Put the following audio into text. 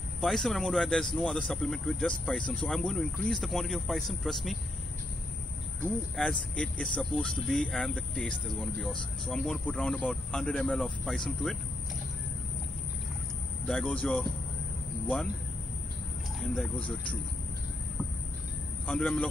Payasam, I'm going to add, there's no other supplement to it, just Payasam. So I'm going to increase the quantity of Payasam, trust me. Do as it is supposed to be and the taste is going to be awesome. So I'm going to put around about 100 ml of Payasam to it. There goes your 1 and there goes your 2. 100 ml of